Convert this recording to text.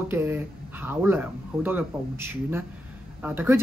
嘅考量，好多嘅部署呢。啊，特區。